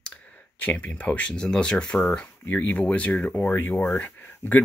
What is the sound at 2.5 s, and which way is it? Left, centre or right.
Speech, left.